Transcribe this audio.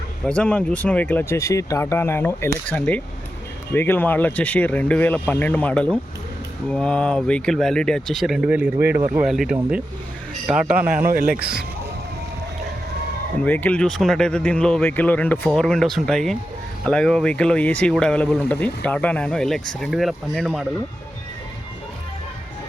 Present మనం చూసిన vehicle వచ్చేసి టాటా నానో ఎల్ఎక్స్ అండి. వెహికల్ మోడల్ వచ్చేసి 2012 model. Vehicle validity వచ్చేసి 2027 వరకు వ్యాలిడిటీ ఉంది. టాటా nano LX vehicle చూసుకున్నట్టయితే దీనిలో వెహికల్లో రెండు పవర్ విండోస్ ఉంటాయి. అలాగే వెహికల్లో ఏసీ కూడా అవైలబుల్ ఉంటుంది. Tata nano LX 2012 model.